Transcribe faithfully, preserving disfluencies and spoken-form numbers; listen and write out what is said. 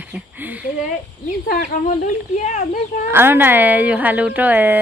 Cái đấy mình thà có một đứa kia đấy sao? Ở này dù hai lú rồi.